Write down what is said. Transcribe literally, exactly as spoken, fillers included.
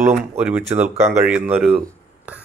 ഒരുമിച്ച് നിൽക്കാൻ കഴിയുന്നൊരു.